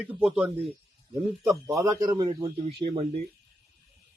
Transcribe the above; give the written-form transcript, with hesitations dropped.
పోతోంది. ఎంత బాధాకరమైనటువంటి విషయం అండి.